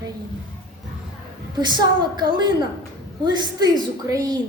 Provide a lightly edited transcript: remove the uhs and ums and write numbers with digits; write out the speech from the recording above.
Писала калина листи з України.